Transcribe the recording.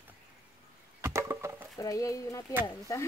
Pero ahí hay una piedra, ¿verdad?